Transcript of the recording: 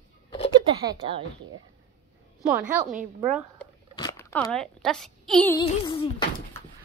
Get the heck out of here. Come on, help me, bro. Alright, that's easy.